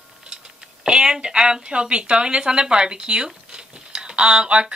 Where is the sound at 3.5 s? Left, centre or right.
Right.